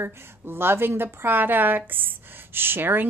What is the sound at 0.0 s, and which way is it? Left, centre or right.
A woman's voice, right.